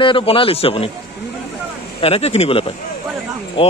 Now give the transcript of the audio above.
এইটো বনাই লৈছে আপুনি? এনেকৈ কিনিবলৈ পায়?